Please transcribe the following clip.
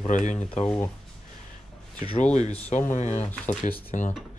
В районе того тяжелые, весомые, соответственно.